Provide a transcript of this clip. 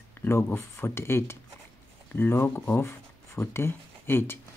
Log of 48, log of 48.